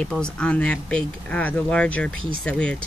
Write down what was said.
Staples on that big, the larger piece that we had.